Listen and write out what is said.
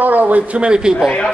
We have too many people.